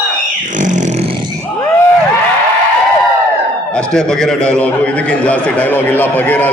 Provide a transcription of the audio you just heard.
ಅಷ್ಟೇ ಬಘೀರ ಡೈಲಾಗು, ಇದಕ್ಕಿಂತ ಜಾಸ್ತಿ ಡೈಲಾಗ್ ಇಲ್ಲ ಬಘೀರ.